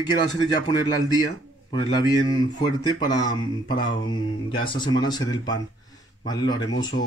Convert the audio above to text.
Quiero hacer es ya ponerla al día, ponerla bien fuerte para ya esta semana hacer el pan, ¿vale? Lo haremos.